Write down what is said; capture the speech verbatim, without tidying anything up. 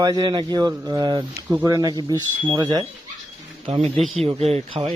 খাওয়াই দিলে নাকি ওর আহ, কুকুরের নাকি বিষ মরে যায়। তো আমি দেখি ওকে খাওয়াই।